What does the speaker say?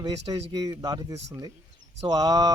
వేస్టేజ్కి దారితీస్తుంది. సో ఆ